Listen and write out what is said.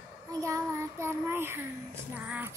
I got locked out of my house. Nah.